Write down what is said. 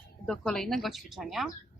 Do kolejnego ćwiczenia.